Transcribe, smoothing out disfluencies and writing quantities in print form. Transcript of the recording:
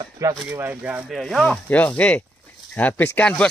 Gas iki wae ganti yo. Yo, oke. Habiskan, Bos.